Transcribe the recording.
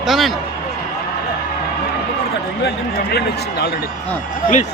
దానాయన. Complaint వచ్చింది already. Please.